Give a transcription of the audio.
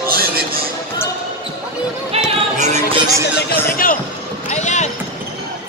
Ay, rebound. Wearing jersey number Ayan!